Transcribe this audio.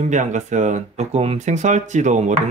준비한 것은 조금 생소할지도 모르는.